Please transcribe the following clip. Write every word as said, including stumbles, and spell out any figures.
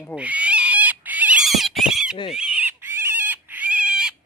พูน นี่